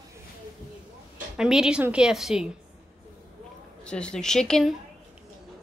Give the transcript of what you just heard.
I'm eating some KFC. So it's the chicken.